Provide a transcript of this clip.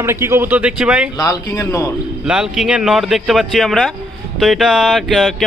আমরা কি কবুতর দেখছি ভাই? লাল কিং এর নর। লাল কিং এর নর দেখতে পাচ্ছি আমরা। তো এটা।